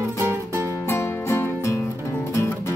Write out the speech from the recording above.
(no speech)